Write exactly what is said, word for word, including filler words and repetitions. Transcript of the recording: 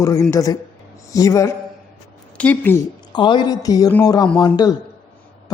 கூறுகின்றது. இவர் கிபி ஆயிரத்தி இருநூறாம் ஆண்டில்.